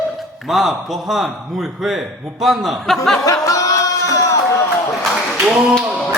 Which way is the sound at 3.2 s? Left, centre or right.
Left.